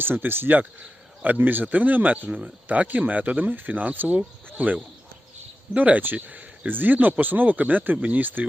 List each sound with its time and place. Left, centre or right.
0.0 s speech: right